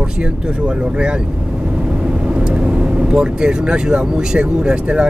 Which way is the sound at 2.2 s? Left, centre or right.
Right.